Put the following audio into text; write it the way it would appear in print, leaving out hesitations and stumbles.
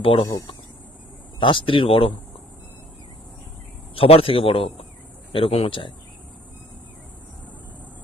বড় হোক, তার স্ত্রীর বড় হোক, সবার থেকে বড় হোক, এরকমও চায়।